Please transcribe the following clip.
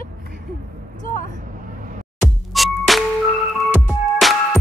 坐。